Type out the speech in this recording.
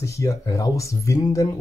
Hier rauswinden.